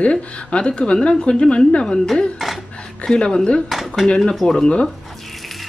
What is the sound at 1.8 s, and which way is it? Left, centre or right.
Speech, centre.